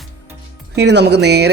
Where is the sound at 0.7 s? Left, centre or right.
Right.